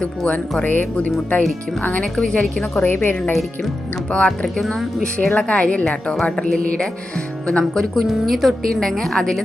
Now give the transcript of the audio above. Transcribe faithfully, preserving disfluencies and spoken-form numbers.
പോകാൻ കുറേ ബുദ്ധിമുട്ടായിരിക്കും, അങ്ങനെയൊക്കെ വിചാരിക്കുന്ന കുറേ പേരുണ്ടായിരിക്കും. അപ്പോൾ അത്രയ്ക്കൊന്നും വിഷയമുള്ള കാര്യമല്ല കേട്ടോ വാട്ടർ ലില്ലിയുടെ. അപ്പോൾ നമുക്കൊരു കുഞ്ഞ് തൊട്ടി ഉണ്ടെങ്കിൽ അതിൽ.